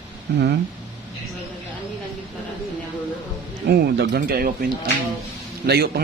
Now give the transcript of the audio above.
Hmm? Ani lang gyud para sa iyang. Oh, daghan kayo pin ano. Layo pa.